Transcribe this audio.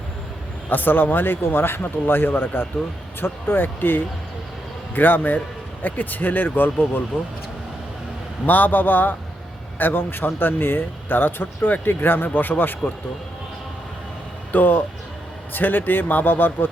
আসসালামু আলাইকুম রহমতুল্লাহি বারাকাতু। ছোট্ট একটি গ্রামের একটি ছেলের গল্প বলবো। মা বাবা এবং সন্তান নিয়ে তারা ছোট্ট একটি গ্রামে বসবাস করত। তো ছেলেটি মা বাবার প্রতি।